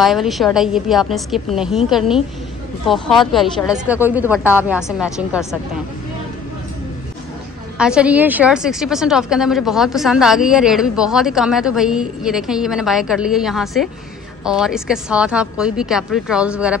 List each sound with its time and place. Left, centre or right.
0.0 s a woman's voice: centre
7.7 s a woman's voice: centre